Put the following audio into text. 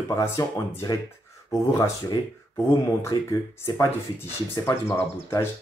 Préparation en direct pour vous rassurer, pour vous montrer que c'est pas du fétichisme, c'est pas du maraboutage.